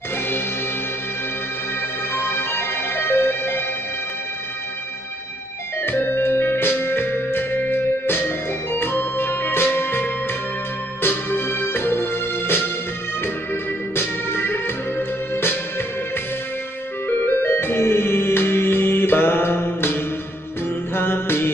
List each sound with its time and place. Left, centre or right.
2.1 s music: left
5.8 s music: left
17.4 s music: left